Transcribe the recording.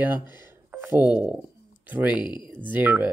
4, 3, 0.